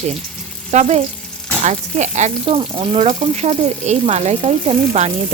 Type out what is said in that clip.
তবে আজকে একদম অন্যরকম স্বাদের এই মালাইকারিটা আমি বানিয়ে।